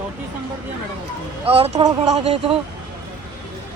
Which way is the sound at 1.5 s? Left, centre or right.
Centre.